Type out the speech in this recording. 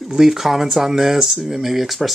Leave comments on this, maybe express